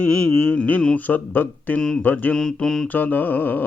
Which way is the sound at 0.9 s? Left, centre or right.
Left.